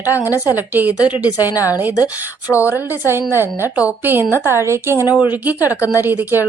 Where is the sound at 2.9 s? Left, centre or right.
Right.